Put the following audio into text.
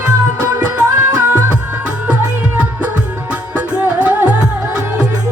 আগুন লাগাইয়া তুই গেলি।